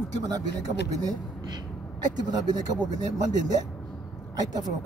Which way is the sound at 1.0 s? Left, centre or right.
Right.